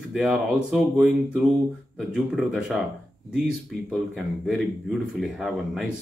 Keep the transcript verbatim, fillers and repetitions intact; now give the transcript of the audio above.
They are also going through the Jupiter Dasha. These people can very beautifully have a nice